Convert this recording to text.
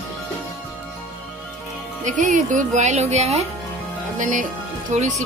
देखिए ये दूध बॉयल हो गया है। अब मैंने थोड़ी सी